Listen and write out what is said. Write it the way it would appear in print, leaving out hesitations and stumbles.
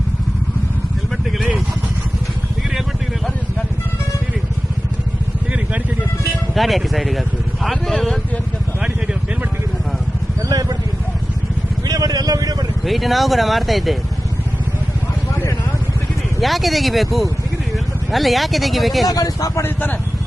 Helmet ತೆಗಿಲಿ, ತೆಗಿರಿ, helmet ತೆಗಿರಿ, ಎಲ್ಲ. ತೆಗಿರಿ, ತೆಗಿರಿ, ಗಾಡಿ ಸೈಡ್ ಹಾಕಿ. ಗಾಡಿ ಯಾಕೆ ಸೈಡಿಗೆ ಹಾಕುದು? ಗಾಡಿ ಸೈಡ್, ಹೆಲ್ಮೆಟ್ ತೆಗೀರಿ. ಎಲ್ಲ ಹೆಲ್ಮೆಟ್ ತೆಗೀರಿ. ವಿಡಿಯೋ ಮಾಡಿ, ಎಲ್ಲ ವಿಡಿಯೋ ಮಾಡ್ರಿ. ವೆಯ್ಟ್ ನಾವು ಕೂಡ ಮಾಡ್ತಾ ಇದ್ದೇವೆ. ಮಾಡಿ ಅಣ್ಣ, ನೀವು ತೆಗೀರಿ. ಯಾಕೆ ತೆಗಿಬೇಕು? ತೆಗೀರಿ ಹೆಲ್ಮೆಟ್. ಅಲ್ಲ, ಯಾಕೆ ತೆಗಿಬೇಕು ಹೇಳಿ? ಗಾಡಿ ಸ್ಟಾಪ್ ಮಾಡಿರ್ತಾನೆ.